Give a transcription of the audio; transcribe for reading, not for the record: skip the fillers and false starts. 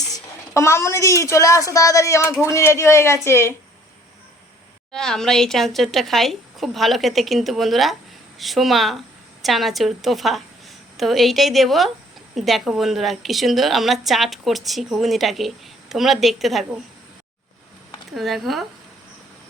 ও মামুনি দি, চলে আসো তাড়াতাড়ি, আমার ঘুগনি রেডি হয়ে গেছে। আমরা এই চানাচুরটা খাই, খুব ভালো খেতে কিন্তু বন্ধুরা। সোমা চানাচুর তোফা, তো এইটাই দেব। দেখো বন্ধুরা কি সুন্দর আমরা চাট করছি ঘুগনিটাকে, তোমরা দেখতে থাকো। তো দেখো।